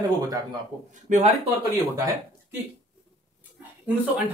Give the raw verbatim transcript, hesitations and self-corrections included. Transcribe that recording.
वो बता दूंगा आपको। व्यवहारिक तौर पर यह होता है कि उन्नीस सौ।